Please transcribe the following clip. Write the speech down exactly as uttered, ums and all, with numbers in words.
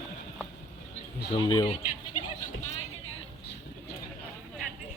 ชมวิว